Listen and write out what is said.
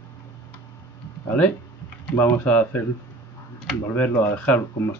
¿Vale? Vamos a volverlo a dejar como